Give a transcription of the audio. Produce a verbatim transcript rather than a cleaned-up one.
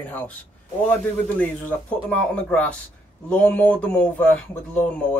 Greenhouse. All I did with the leaves was I put them out on the grass, lawn mowed them over with lawnmower.